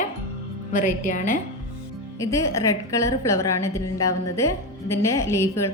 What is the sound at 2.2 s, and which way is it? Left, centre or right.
A woman's voice, centre.